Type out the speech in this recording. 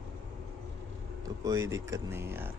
तो कोई दिक्कत नहीं यार।